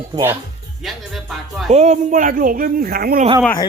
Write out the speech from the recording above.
กูบอก เสียงแต่ปากซอย โอ้ มึงบ่รักโลกเลย มึงสร้างมลภาวะให้